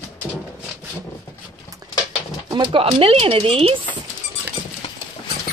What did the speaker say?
And we've got a million of these.